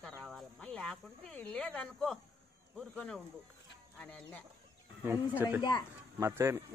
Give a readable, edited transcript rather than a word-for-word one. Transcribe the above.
రావాలమ్మా, లేకుంటే లేదనుకో ఊరుకొనే ఉండు అని అన్నా. చెప్పి మచ్చని.